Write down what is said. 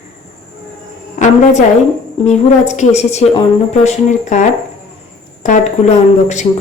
আমরা যাই, মিহুর আজকে এসেছে অন্নপ্রাশনের কার্ডগুলো আনবক্সিং।